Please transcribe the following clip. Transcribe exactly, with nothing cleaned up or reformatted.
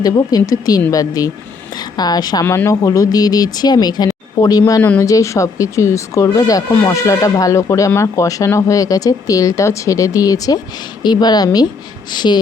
দেবো, কিন্তু তিনবার দিই। আর সামান্য হলুদ দিয়ে দিচ্ছি আমি এখানে। পরিমাণ অনুযায়ী সব কিছু ইউজ করবে। দেখো মশলাটা ভালো করে আমার কষানো হয়ে গেছে, তেলটাও ছেড়ে দিয়েছে। এবার আমি সে।